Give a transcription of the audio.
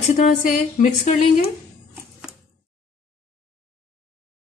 अच्छी तरह से मिक्स कर लेंगे।